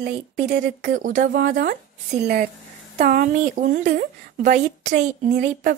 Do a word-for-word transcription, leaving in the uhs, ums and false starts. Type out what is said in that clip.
பிறருக்கு உதவாதார் சிலர். தாமே உண்டு வயிற்றை நிறைப்ப.